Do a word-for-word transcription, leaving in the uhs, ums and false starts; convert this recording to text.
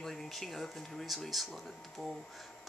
Leaving King open, who easily slotted the ball.